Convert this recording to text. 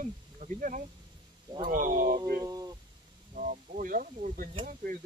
Laki niya, no? Grabe. Jumbo, yan. Puro ganyan. Pwede.